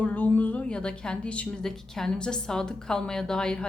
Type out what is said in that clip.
Ya da kendi içimizdeki kendimize sadık kalmaya dair.